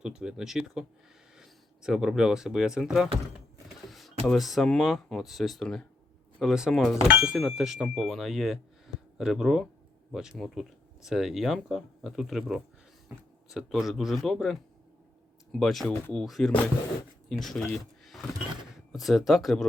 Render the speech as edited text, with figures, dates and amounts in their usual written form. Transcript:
Тут видно чітко. Це оброблялося боя центра. Але сама, от з цієї сторони, але сама запчастина теж штампована. Є ребро, бачимо тут це ямка, а тут ребро. Це теж дуже добре. Бачив у фірми іншої. Оце так ребро.